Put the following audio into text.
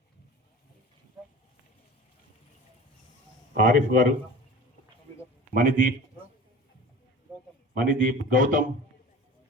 ఆరిఫ్ గారు, మణిదీప్, గౌతమ్.